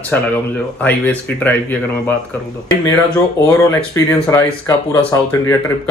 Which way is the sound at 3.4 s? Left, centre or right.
Centre.